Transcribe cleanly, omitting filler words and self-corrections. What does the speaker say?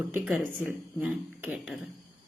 പൊട്ടിക്കരച്ചിൽ ഞാൻ കേട്ടത്.